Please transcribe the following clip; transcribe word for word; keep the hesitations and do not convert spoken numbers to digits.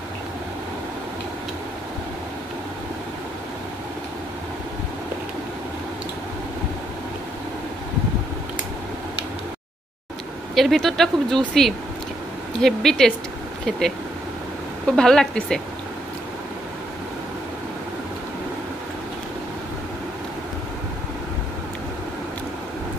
এর ভিতরটা খুব juicy, heavy test, খেতে খুব ভালো লাগতেছে।